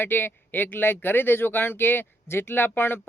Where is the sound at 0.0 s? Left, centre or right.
Left.